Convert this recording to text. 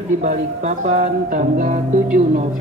Di Balikpapan tanggal 7 November.